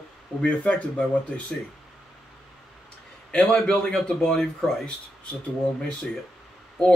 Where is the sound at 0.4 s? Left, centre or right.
Left.